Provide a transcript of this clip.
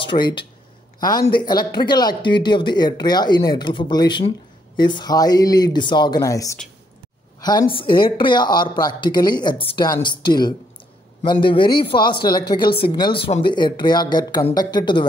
Rate, and the electrical activity of the atria in atrial fibrillation is highly disorganized. Hence, atria are practically at standstill. When the very fast electrical signals from the atria get conducted to the